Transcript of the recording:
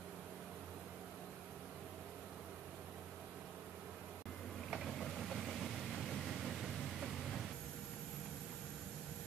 (no speech)